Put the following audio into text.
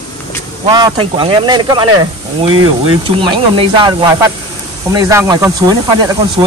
Wow, thành quả ngày hôm nay này các bạn này. Ui, ui, chúng mánh hôm nay ra ngoài phát. Hôm nay ra ngoài con suối này phát hiện ra con suối.